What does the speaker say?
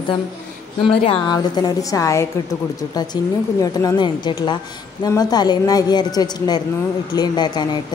നമ്മൾ രാവിലെ തന്നെ ഒരു ചായയൊക്കെ ഇട്ട് കുടിച്ചു കേട്ടോ. ചിന്നും കുഞ്ഞോട്ടനൊന്നും എണീറ്റിട്ടില്ല. നമ്മൾ തലേന്ന് അരി അരച്ച് വെച്ചിട്ടുണ്ടായിരുന്നു ഇഡ്ഡലി ഉണ്ടാക്കാനായിട്ട്.